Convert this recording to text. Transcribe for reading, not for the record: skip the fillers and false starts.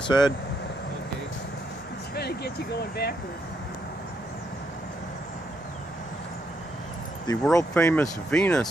Said. Okay. He's trying to get you going backwards. The world famous Venus.